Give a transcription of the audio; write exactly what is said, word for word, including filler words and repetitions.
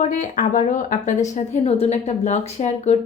পরে আবারও আপনাদের সাথে নতুন একটা ব্লগ শেয়ার করছি।